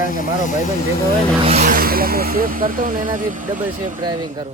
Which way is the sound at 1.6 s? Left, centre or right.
Right.